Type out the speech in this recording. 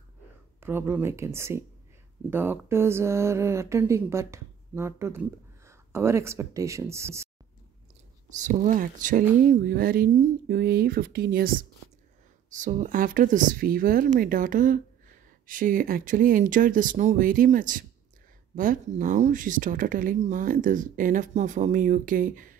Problem I can see. Doctors are attending, but not to our expectations. So actually we were in UAE 15 years. So after this fever, my daughter, she actually enjoyed the snow very much. But now she started telling, "Ma, this enough ma for me UK."